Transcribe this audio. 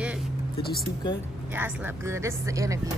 Did you sleep good? Yeah, I slept good. This is an interview.